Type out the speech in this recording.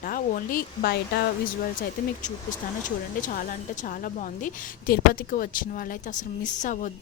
Only బయట visuals అయితే మీకు చూపిస్తాను చూడండి. చాలా అంటే చాలా బాగుంది. తిరుపతికి వచ్చిన వాళ్ళైతే అసలు మిస్ అవ్వద్దు.